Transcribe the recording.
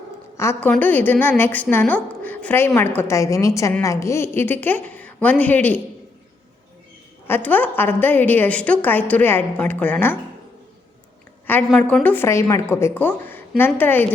ಹಾಕ್ಕೊಂಡು ಇದನ್ನು ನೆಕ್ಸ್ಟ್ ನಾನು ಫ್ರೈ ಮಾಡ್ಕೊತಾ ಇದ್ದೀನಿ ಚೆನ್ನಾಗಿ. ಇದಕ್ಕೆ ಒಂದು ಹಿಡಿ ಅಥವಾ ಅರ್ಧ ಹಿಡಿಯಷ್ಟು ಕಾಯಿ ತುರಿ ಆ್ಯಡ್ ಮಾಡ್ಕೊಳ್ಳೋಣ. ಆ್ಯಡ್ ಮಾಡಿಕೊಂಡು ಫ್ರೈ ಮಾಡ್ಕೋಬೇಕು. ನಂತರ.